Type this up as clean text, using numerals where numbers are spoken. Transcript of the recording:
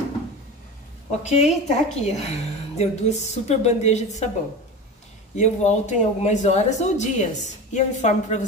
Ok? Tá aqui, ó. Deu duas super bandejas de sabão. E eu volto em algumas horas ou dias e eu informo pra vocês.